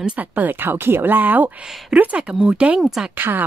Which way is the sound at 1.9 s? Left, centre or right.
Right.